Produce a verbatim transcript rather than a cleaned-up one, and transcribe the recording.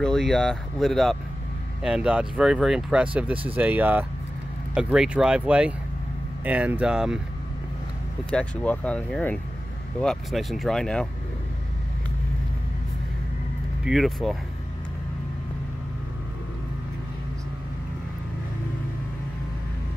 Really uh, lit it up, and uh, it's very, very impressive. This is a, uh, a great driveway, and um, we can actually walk on it here and go up. It's nice and dry now. Beautiful.